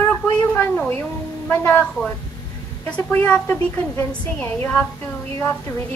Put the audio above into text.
Pero po yung ano, yung manakot. Kasi po you have to be convincing eh. You have to really